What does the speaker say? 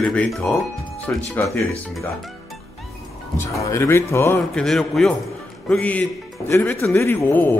엘리베이터 설치가 되어 있습니다. 자, 엘리베이터 이렇게 내렸고요. 여기 엘리베이터 내리고